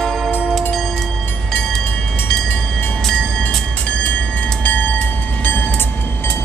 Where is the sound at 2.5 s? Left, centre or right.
Left.